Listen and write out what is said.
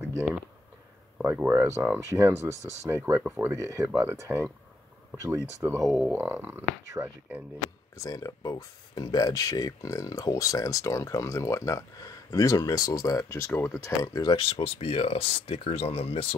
The game. Like, whereas she hands this to Snake right before they get hit by the tank, which leads to the whole tragic ending, because they end up both in bad shape, and then the whole sandstorm comes and whatnot. And these are missiles that just go with the tank. There's actually supposed to be stickers on the missile.